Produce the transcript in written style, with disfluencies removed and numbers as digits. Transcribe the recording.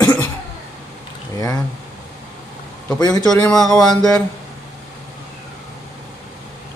Ayan. Ito po yung itsura niya, mga kawander.